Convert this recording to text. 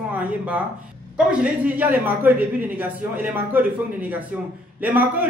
En Yemba. Comme je l'ai dit, il y a les marqueurs de début de négation et les marqueurs de fin de négation. Les marqueurs